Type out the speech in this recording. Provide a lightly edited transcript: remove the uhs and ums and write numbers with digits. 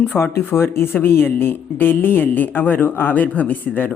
44 ಇಸವಿಯಲ್ಲಿ ಡೆಲ್ಲಿಯಲ್ಲಿ ಅವರು ಆವಿರ್ಭವಿಸಿದರು.